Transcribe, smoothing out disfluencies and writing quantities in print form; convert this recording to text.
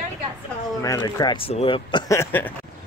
Amanda cracks the whip.